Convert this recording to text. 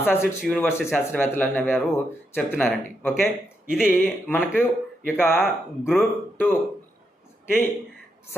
Massachusetts university శాస్త్రవేత్తలు అనేవారు చెప్తున్నారండి. ఓకే, ఇది మనకు ఇక గ్రూప్ 2కి.